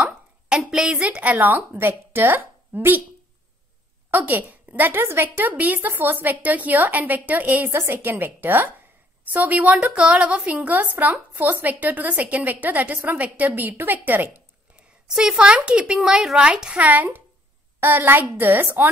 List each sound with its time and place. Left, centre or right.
0.0 s speech: centre; by 3.0 s right
4.1 s a woman's voice: right
7.7 s a woman's voice: right
14.8 s a woman's voice: centre; by 18.9 s right